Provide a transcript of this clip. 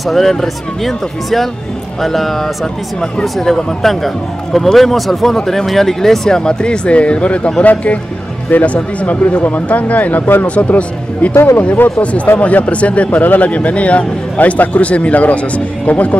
A dar el recibimiento oficial a las Santísimas Cruces de Huamantanga. Como vemos al fondo tenemos ya la iglesia matriz del barrio de Tamboraque, de la Santísima Cruz de Huamantanga, en la cual nosotros y todos los devotos estamos ya presentes para dar la bienvenida a estas cruces milagrosas. Como es